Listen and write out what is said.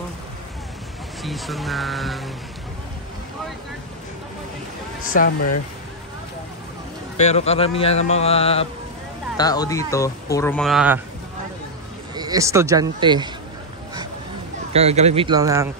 Season ng summer. Pero karamihan ng mga tao dito, puro mga estudyante. Kagagraduate lang ng